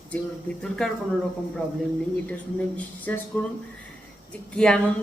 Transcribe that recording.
যে ওর ভেতরকার কোনো রকম প্রবলেম নেই। এটা শুনে বিশ্বাস করুন যে কী আনন্দ।